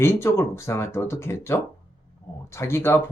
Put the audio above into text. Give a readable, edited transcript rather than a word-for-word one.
개인적으로 묵상할 때 어떻게 했죠? 자기가